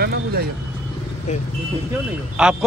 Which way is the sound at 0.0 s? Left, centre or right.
Right.